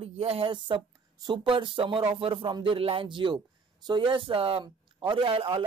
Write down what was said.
यह है सब super summer offer from the Reliance Jio. So yes, और ये